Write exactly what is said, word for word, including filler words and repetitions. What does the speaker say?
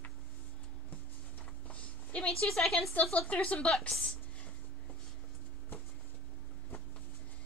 Give me two seconds to flip through some books.